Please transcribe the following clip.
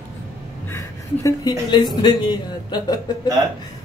Na-realize na niya yata. Ha?